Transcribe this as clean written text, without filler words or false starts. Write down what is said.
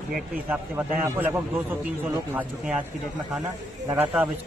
Date के हिसाब से बताएं आपको लगभग 200-300 लोग खा चुके हैं आज की डेट में खाना। लगातार।